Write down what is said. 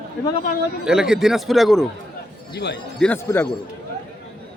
এটা কি দিনাজপুরা গরু? জি ভাই। দিনাজপুরা গরু।